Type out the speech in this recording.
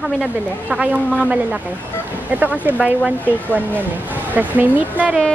Kami nabili. Tsaka yung mga malalaki. Ito kasi buy one take one yan eh. Tapos may meat na rin.